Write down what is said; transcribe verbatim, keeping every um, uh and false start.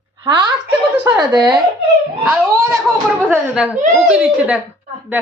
হাসছে কত সারা দেয়। আর ও দেখো উপরে বসে আছে, দেখো ওকে দিচ্ছে, দেখো। দেখো।